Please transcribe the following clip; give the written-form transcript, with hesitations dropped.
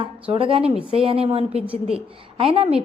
చూడగానే మిస్ అయ్యానేమో అనిపించింది. అయినా మీ